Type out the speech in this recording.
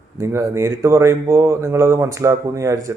നിങ്ങൾ നേരിട്ട് പറയുമ്പോൾ നിങ്ങളത് മനസ്സിലാക്കുമെന്ന് വിചാരിച്ചിട്ട്.